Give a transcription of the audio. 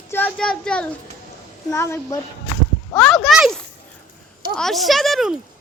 চল চল চল, নাম একবার। ও গাইস, অসাধারণ।